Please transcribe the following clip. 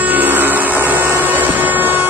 (no speech)